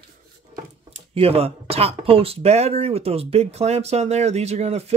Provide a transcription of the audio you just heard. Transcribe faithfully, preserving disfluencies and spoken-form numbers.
You have a top post battery with those big clamps on there. These are gonna fit.